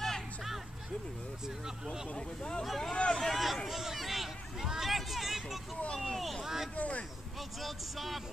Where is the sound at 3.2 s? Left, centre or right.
Centre.